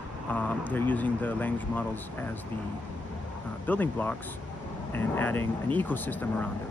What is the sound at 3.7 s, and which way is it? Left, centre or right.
Speech, centre.